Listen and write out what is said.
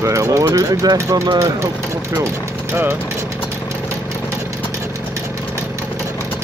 Heel oars út yn het echt dan op film. Ja.